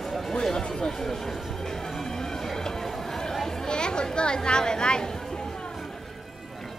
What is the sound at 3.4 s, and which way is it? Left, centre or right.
Chatter, centre.